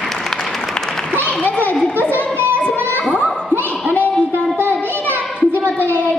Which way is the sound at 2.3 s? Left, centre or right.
Right.